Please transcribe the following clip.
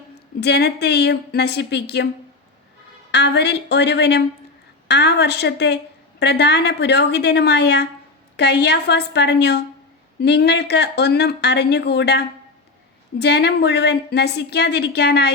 ജനത്തെയും നശിപ്പിക്കും. അവരിൽ ഒരുവനും ആ വർഷത്തെ പ്രധാന പുരോഹിതനുമായ കയ്യാഫാസ് പറഞ്ഞു, നിങ്ങൾക്ക് ഒന്നും അറിഞ്ഞുകൂടാ. ജനം മുഴുവൻ നശിക്കാതിരിക്കാനായി.